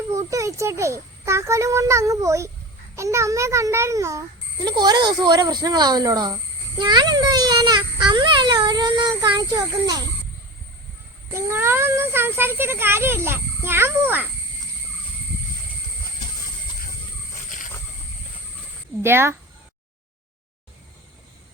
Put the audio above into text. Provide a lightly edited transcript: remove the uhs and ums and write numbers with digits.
പൂട്ടി വെച്ചിട്ടേ താക്കോലും കൊണ്ട് അങ്ങ് പോയി. എന്റെ അമ്മയെ കണ്ടായിരുന്നോ? നിനക്ക് ഓരോ ദിവസവും ഓരോ പ്രശ്നങ്ങളാണല്ലോടാ. ഞാൻ എന്തോ ചെയ്യാനാ, അമ്മയല്ലേ ഓരോന്ന് കാണിച്ചു വെക്കുന്നേ. നിങ്ങളോടൊന്നും സംസാരിച്ചിട്ട് കാര്യമില്ല, ഞാൻ പോവാ. ഡാ.